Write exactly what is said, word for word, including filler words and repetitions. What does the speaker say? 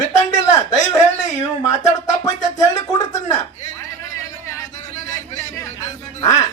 ಬಿತ್ತಂಡಿಲ್ಲ. ದೈವ ಹೇಳಿ, ಇವ್ ಮಾತಾಡೋ ತಪ್ಪೈತೆ ಅಂತ ಹೇಳಿ ಕುಂಡಿರ್ತೀನ. ಹಾ.